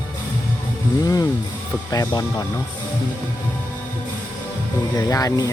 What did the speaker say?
ฝึกแปรบอลก่อนเนาะ ดูจะย่านนี้